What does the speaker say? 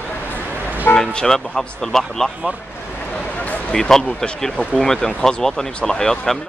من شباب محافظة البحر الأحمر بيطالبوا بتشكيل حكومة إنقاذ وطني بصلاحيات كاملة.